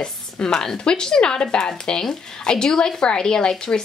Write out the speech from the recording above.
Month, which is not a bad thing. I do like variety. I like to